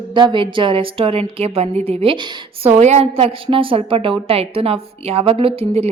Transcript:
ಶುದ್ಧ ವೆಜ್ ರೆಸ್ಟೋರೆಂಟ್ಗೆ ಬಂದಿದ್ದೀವಿ. ಸೋಯಾ ಅಂದ ತಕ್ಷಣ ಸ್ವಲ್ಪ ಡೌಟ್ ಆಯಿತು, ನಾವು ಯಾವಾಗಲೂ ತಿಂದಿರಲಿಲ್ಲ.